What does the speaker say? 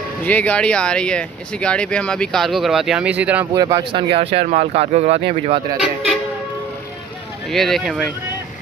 ये गाड़ी आ रही है, इसी गाड़ी पे हम अभी कार्गो करवाते हैं। हम इसी तरह पूरे पाकिस्तान के हर शहर माल कार्गो करवाते हैं, भिजवाते रहते हैं। ये देखें भाई।